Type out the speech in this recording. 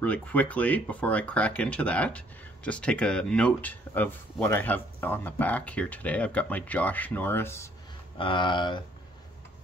Really quickly, before I crack into that, just take a note of what I have on the back here today. I've got my Josh Norris